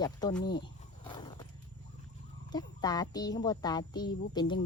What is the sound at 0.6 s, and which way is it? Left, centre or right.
Roaring cats, centre.